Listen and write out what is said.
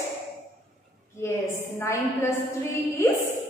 Yes, 9 plus 3 is